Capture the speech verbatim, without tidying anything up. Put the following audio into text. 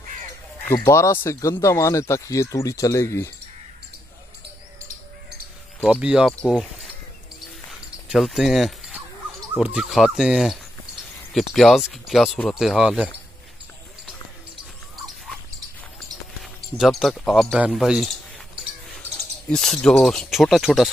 दोबारा से गंदम आने तक ये तूड़ी चलेगी। तो अभी आपको चलते हैं और दिखाते हैं कि प्याज की क्या सूरत हाल है। जब तक आप बहन भाई इस जो छोटा छोटा।